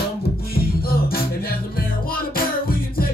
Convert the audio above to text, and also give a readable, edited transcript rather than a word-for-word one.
Tumbleweed, and as a marijuana bird, we can take.